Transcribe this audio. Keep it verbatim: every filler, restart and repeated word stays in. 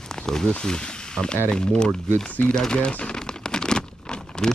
So this is, I'm adding more good seed, I guess. This